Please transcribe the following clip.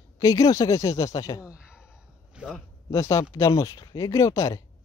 Că e greu să găsesc de asta așa. Da? De asta de-al nostru. E greu tare.